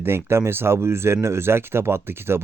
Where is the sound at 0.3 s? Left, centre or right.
Right.